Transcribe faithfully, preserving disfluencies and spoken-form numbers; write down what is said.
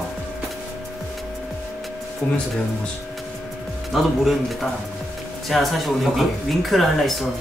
보면서 배우는 거지. 나도 모르는데 따라한 거야. 제가 사실 오늘 윙, 윙크를 하려 했었는데.